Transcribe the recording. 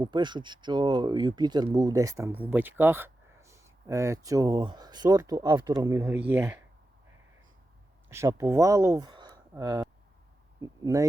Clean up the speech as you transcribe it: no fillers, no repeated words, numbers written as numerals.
Пишуть, що Юпітер був десь там в батьках цього сорту. Автором його є Шаповалов.